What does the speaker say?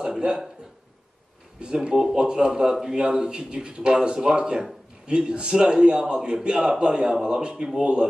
Bile bizim bu Otrar'da dünyanın ikinci kütüphanesi varken bir sırayı yağmalıyor. Bir Araplar yağmalamış, bir Moğollar.